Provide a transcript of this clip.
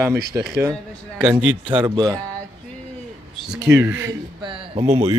Аамышьҭахьы Кандид Ҭарба, мамоу,